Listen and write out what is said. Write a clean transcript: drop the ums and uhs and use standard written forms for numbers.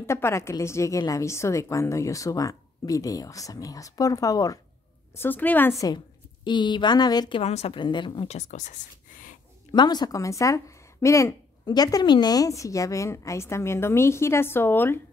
Para que les llegue el aviso de cuando yo suba videos, amigos. Por favor, suscríbanse y van a ver que vamos a aprender muchas cosas. Vamos a comenzar. Miren, ya terminé. Si ya ven, ahí están viendo mi girasol.